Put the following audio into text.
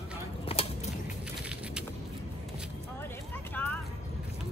Ôi để em cắt cho.